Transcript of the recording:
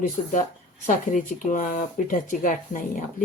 सुद्धा साखरेची किंवा पिठाची गाठ नाही आपली.